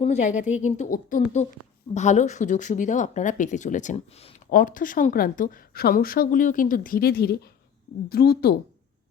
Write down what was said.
কোনো জায়গা থেকে কিন্তু অত্যন্ত ভালো সুযোগ সুবিধাও আপনারা পেতে চলেছেন। অর্থ সংক্রান্ত সমস্যাগুলিও কিন্তু ধীরে ধীরে দ্রুত।